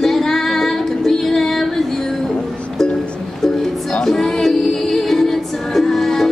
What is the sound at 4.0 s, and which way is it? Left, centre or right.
Music, centre.